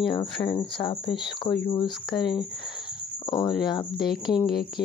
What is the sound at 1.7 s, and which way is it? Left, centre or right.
Cricket, centre.